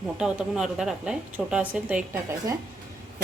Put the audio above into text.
मोठा होता म्हणून अर्धा टाकला आहे, छोटा असेल तर एक टाकायचा आहे.